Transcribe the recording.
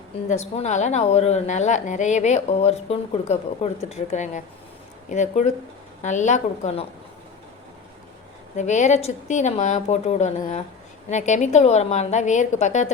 இந்த ஸ்பூனால் நான் ஒரு நல்லா நிறையவே ஒவ்வொரு ஸ்பூன் கொடுத்துட்ருக்குறேங்க. இதை நல்லா கொடுக்கணும். இந்த வேரை சுற்றி நம்ம போட்டு விடணுங்க. ஏன்னா கெமிக்கல் உரமாக இருந்தால் வேருக்கு பக்கத்தில்.